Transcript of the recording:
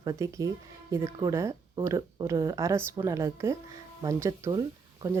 இப்போதைக்கு இது கூட ஒரு அரை ஸ்பூன் அளவுக்கு மஞ்சத்தூள், கொஞ்சம்.